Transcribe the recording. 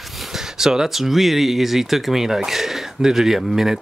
So that's really easy. It took me like literally a minute.